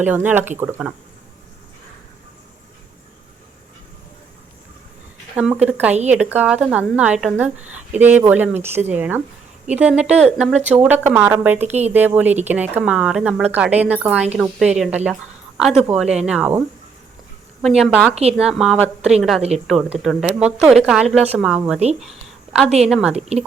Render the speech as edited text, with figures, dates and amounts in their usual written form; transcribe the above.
ഒന്ന് ഇളക്കി കൊടുക്കണം. നമുക്കിത് കൈ എടുക്കാതെ നന്നായിട്ടൊന്ന് ഇതേപോലെ മിക്സ് ചെയ്യണം. ഇത് എന്നിട്ട് നമ്മൾ ചൂടൊക്കെ മാറുമ്പോഴത്തേക്ക് ഇതേപോലെ ഇരിക്കണതൊക്കെ മാറി നമ്മൾ കടയിൽ നിന്നൊക്കെ വാങ്ങിക്കുന്ന ഉപ്പേരി ഉണ്ടല്ലോ അതുപോലെ തന്നെ ആവും. അപ്പം ഞാൻ ബാക്കിയിരുന്ന മാവ് അത്രയും കൂടെ അതിലിട്ട് കൊടുത്തിട്ടുണ്ട്. മൊത്തം ഒരു 1/4 ഗ്ലാസ് മാവ് മതി, അത് തന്നെ മതി. ഇനി.